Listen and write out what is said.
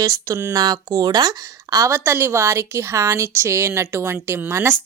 చేస్తున్నా కూడా అవతలి వారికి హాని చేయనటువంటి మనస్థితి.